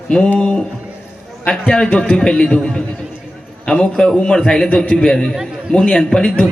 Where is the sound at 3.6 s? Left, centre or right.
Centre.